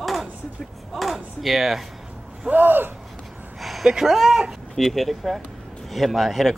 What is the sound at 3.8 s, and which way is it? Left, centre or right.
Speech, centre.